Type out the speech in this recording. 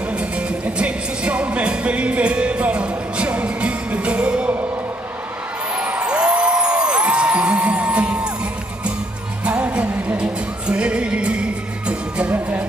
It takes a strong man, baby, but I'm showing you the door. 'Cause you gotta have faith. I gotta have faith. 'Cause you gotta have.